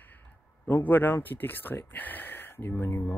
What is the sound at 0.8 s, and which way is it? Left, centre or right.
Speech, left.